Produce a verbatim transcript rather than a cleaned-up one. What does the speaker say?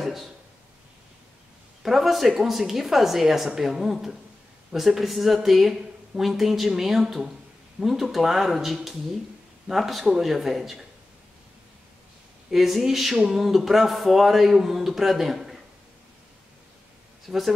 Isso? Para você conseguir fazer essa pergunta, você precisa ter um entendimento muito claro de que, na psicologia védica, existe o mundo para fora e o mundo para dentro. Se você